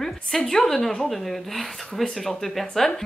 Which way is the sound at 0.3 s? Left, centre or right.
Centre.